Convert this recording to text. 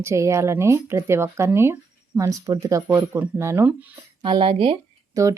చేయాలని ప్రతి ఒక్కరిని మనస్ఫూర్తిగా కోరుకుంటున్నాను. అలాగే తోటి.